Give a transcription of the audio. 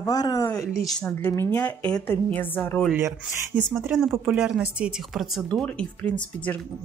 Товара лично для меня это мезороллер. Несмотря на популярность этих процедур и, в принципе,